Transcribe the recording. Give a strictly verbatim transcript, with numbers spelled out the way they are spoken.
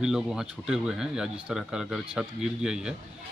लोग वहाँ छूटे हुए हैं या जिस तरह का अगर छत गिर गई है।